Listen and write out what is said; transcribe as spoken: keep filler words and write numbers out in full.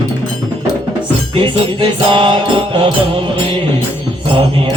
ಸುತ್ತಿ ಸುತ್ತಿ ಸಾಗುತ್ತ ಬಂದೆ ಸ್ವಾಮಿ.